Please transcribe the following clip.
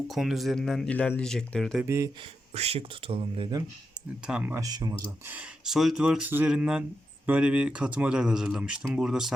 Konu üzerinden ilerleyecekleri de bir ışık tutalım dedim. Tamam, başlayalım o zaman. SolidWorks üzerinden böyle bir katı model hazırlamıştım. Burada.